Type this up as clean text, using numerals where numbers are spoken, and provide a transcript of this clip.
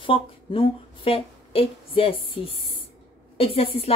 Fòk nou fè egzèsis. Egzèsis la.